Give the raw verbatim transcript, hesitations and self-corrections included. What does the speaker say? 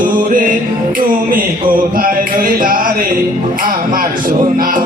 রে, তুমি কোথায় রইলা রে আমার সোনা?